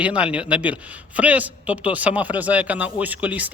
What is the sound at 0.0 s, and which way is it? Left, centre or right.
A man's voice, centre.